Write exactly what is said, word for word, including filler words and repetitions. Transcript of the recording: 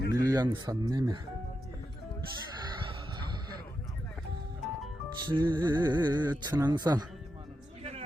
밀양산 내면 지 천황산.